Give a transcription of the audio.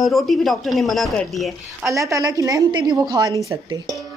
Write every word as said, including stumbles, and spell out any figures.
रोटी भी डॉक्टर ने मना कर दी है। अल्लाह ताला की नेमतें भी वो खा नहीं सकते।